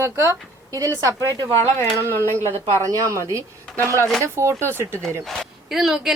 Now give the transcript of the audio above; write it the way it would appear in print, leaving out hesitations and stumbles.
നിങ്ങൾക്ക് ഇതിന് സെപ്പറേറ്റ് വള വേണമെന്നുണ്ടെങ്കിൽ അത് പറഞ്ഞാൽ മതി, നമ്മൾ അതിന്റെ ഫോട്ടോസ് ഇട്ട് തരും. ഇത് നോക്കിയാൽ.